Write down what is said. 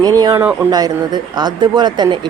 എങ്ങനെയാണോ ഉണ്ടായിരുന്നത് അതുപോലെ തന്നെ.